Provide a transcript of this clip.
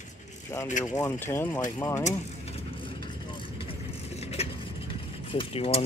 John Deere 110 like mine. 51.